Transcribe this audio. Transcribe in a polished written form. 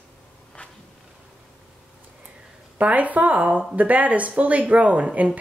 By fall, the bat is fully grown and